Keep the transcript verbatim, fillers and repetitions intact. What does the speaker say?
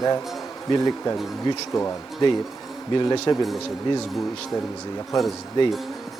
Birlikten güç doğar deyip, birleşe birleşe biz bu işlerimizi yaparız deyip.